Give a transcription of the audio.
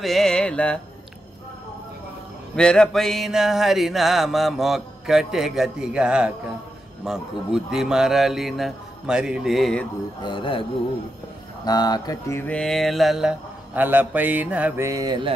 వేళ వెరపైన హరినామమొక్కటే గతిగాక మంకు బుద్ధి మరలిన మరి లేదు తెరగు నాకటి వేళల అలపైన వేళ.